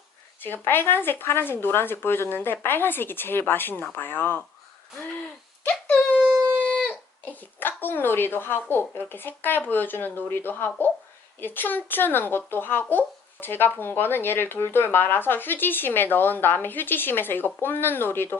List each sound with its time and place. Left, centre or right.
0.4 s speech: left
6.7 s a sound: left
7.6 s speech: left